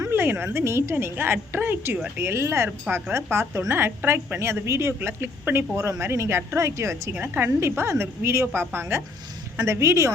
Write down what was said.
Line வந்து நீட்டாக நீங்கள் அட்ராக்டிவாக எல்லாரும் பார்க்குறத பார்த்தோன்னே அட்ராக்ட் பண்ணி அந்த வீடியோக்குள்ளே கிளிக் பண்ணி போகிற மாதிரி நீங்கள் அட்ராக்டிவாக வச்சிங்கன்னா கண்டிப்பாக அந்த வீடியோ பார்ப்பாங்க. அந்த வீடியோ.